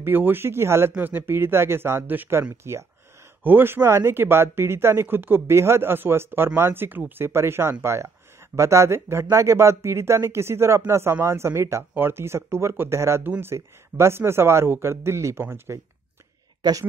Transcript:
बेहोशी की हालत में उसने पीड़िता के साथ दुष्कर्म किया। होश में आने के बाद पीड़िता ने खुद को बेहद अस्वस्थ और मानसिक रूप से परेशान पाया। बता दें, घटना के बाद पीड़िता ने किसी तरह अपना सामान समेटा और 30 अक्टूबर को देहरादून से बस में सवार होकर दिल्ली पहुंच गई। कश्मीर।